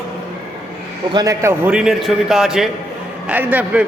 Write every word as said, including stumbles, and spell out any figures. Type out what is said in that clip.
ওখানে একটা হরিণের ছবিটা আছে একদম।